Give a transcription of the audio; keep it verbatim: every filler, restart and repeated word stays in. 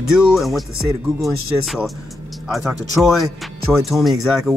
Do and what to say to Google and shit. So I talked to Troy. Troy told me exactly.